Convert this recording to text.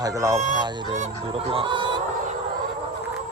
เราพาจะเดินดูรอบๆ